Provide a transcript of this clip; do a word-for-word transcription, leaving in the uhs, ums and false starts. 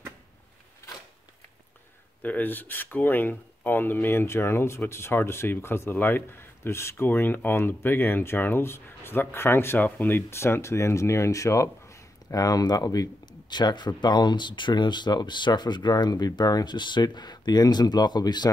There is scoring on the main journals, which is hard to see because of the light. There's scoring on the big end journals, so that crankshaft will need sent to the engineering shop. Um, that will be checked for balance and trueness. That will be surface grind, there'll be bearings to suit. The engine block will be sent.